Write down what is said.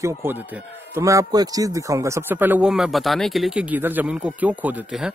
क्यों खो देते हैं। तो मैं आपको एक चीज दिखाऊंगा। सबसे पहले वो मैं बताने के लिए कि गीदड़ जमीन को क्यों खो देते हैं।